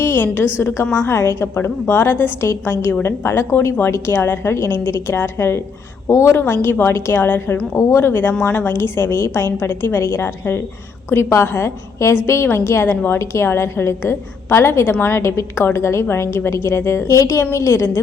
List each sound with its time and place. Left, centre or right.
0.0 s a sound: left
0.6 s a woman's voice: left
8.4 s a woman's voice: centre
8.6 s a woman's voice: left